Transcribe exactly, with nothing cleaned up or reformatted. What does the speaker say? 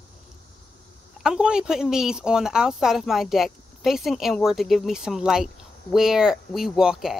I'm going to be putting these on the outside of my deck, facing inward to give me some light where we walk at.